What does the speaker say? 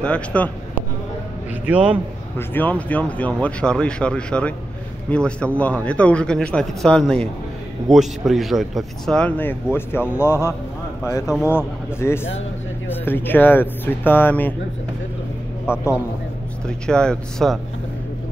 Так что ждем, ждем, ждем, ждем. Вот шары, шары, шары. Милость Аллаха. Это уже, конечно, официальные гости приезжают. Официальные гости Аллаха. Поэтому здесь встречают цветами, потом встречают с